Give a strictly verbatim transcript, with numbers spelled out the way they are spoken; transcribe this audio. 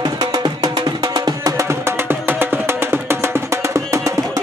(no speech)